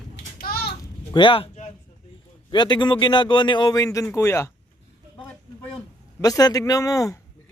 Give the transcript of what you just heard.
Kuya! Kuya, tignan mo ginagawa ni Owen dun, kuya. Bakit? Ano ba yun? Basta tignan mo.